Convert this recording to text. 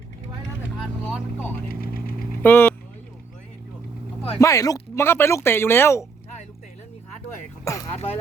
ไว้แล้วแต่พานมันร้อนมันเกาะเนี่ย เออ เคยอยู่เคยเห็นอยู่เขาปล่อย ไม่ลูกมันก็เป็นลูกเตะอยู่แล้ว ใช่ลูกเตะเรื่องมีคาร์ดด้วยเขาปล่อยคาร์ดไว้